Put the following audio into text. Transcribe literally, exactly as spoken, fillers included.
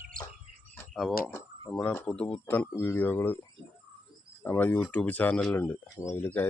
അപ്പോൾ നമ്മുടെ പുതുപുത്തൻ വീഡിയോകൾ നമ്മുടെ യൂട്യൂബ് ചാനലിലുണ്ട്. അപ്പോൾ അതിൽ.